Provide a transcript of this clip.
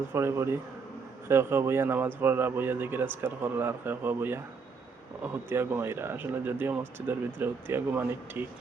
পড়ি পড়ি কেউ কেউ বইয়া নামাজ পড়রা, বইয়া জিকির আজকার কররা, আর কেউ কেউ বইয়া হুতিয়া ঘুমাইরা। আসলে যদিও মসজিদের ভিতরে হুতিয়া ঘুমানি ঠিক।